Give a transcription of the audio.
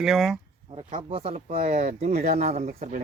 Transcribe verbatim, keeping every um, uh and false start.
ನೀವು? ಅವ್ರ ಕಬ್ಬು ಸ್ವಲ್ಪ ದಿಮ್ ಹಿಡ್ಯಾನ ಅದ ಮಿಕ್ಸರ್ ಬೆಳೆ.